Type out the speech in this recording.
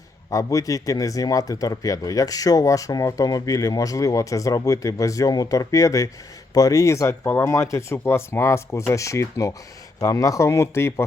Аби тільки не знімати торпеду. Якщо у вашому автомобілі можливо це зробити без зйому торпеди, порізати, поламати цю пластмаску защитну, там на хомути.